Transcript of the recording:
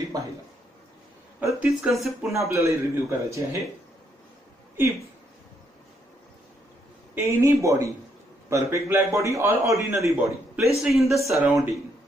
पाहिला. आता तीच कन्सेप्ट पुन्हा आपल्याला रिव्ह्यू करायची आहे. If any body, perfect black body or ordinary body, placed in the surrounding.